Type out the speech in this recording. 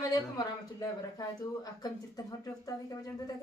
Alaikum warahmatullahi wabarakatuh. Akkam jirtan hordoftaa fi kabajamtoota?